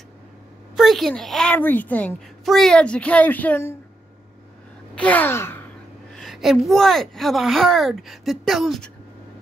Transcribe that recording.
Freaking everything. Free education. God. And what have I heard that those